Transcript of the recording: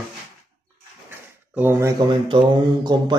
Como me comentó un compañero.